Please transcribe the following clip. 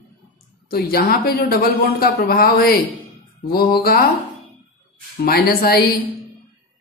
तो यहाँ पे जो डबल बॉन्ड का प्रभाव है वो होगा -I।